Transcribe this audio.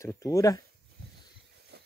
estrutura.